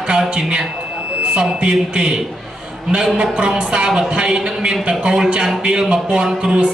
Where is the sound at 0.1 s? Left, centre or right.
Centre.